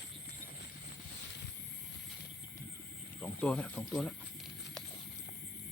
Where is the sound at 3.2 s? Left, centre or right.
Centre.